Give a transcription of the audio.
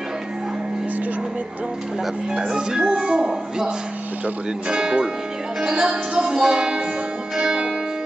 Est-ce que je me mets dedans pour la Bah, vas-y, vite, mets-toi à côté de Marie-Paul. Un autre voix.